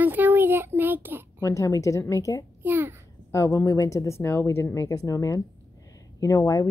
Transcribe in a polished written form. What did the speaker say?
One time we didn't make it. One time we didn't make it? Yeah. Oh, when we went to the snow, we didn't make a snowman? You know why we